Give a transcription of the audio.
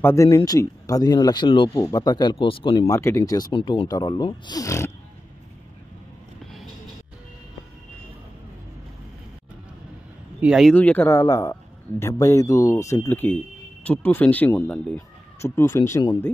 10 నుంచి 15 లక్షల లోపు బత్తాకాయలు కోసుకొని మార్కెటింగ్ చేసుకుంటూ ఉంటారు వాళ్ళు. ఈ 5 ఎకరాల 75 సెంట్లకి చుట్టూ ఫెన్సింగ్ ఉందండి. చుట్టూ ఫెన్సింగ్ ఉంది.